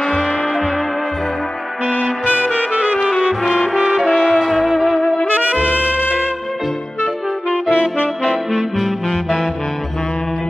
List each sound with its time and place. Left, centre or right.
0.0 s music: centre
3.0 s music: centre
3.4 s brass instrument: centre
3.7 s brass instrument: centre
4.4 s music: centre
5.3 s music: right
7.0 s music: centre
7.7 s saxophone: left
8.2 s saxophone: centre